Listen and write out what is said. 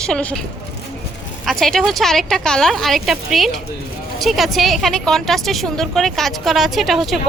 1600। আচ্ছা, এটা হচ্ছে আরেকটা কালার, আরেকটা প্রিন্ট, ঠিক আছে। এখানে কন্ট্রাস্টে সুন্দর করে কাজ করা আছে। এটা হচ্ছে।